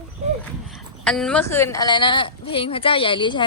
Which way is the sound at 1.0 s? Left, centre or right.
Centre.